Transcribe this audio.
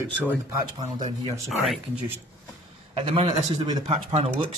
So the patch panel down here, so Kent can just... At the minute, this is the way the patch panel looks.